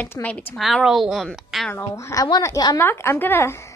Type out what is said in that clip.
Maybe tomorrow. I don't know. I'm gonna.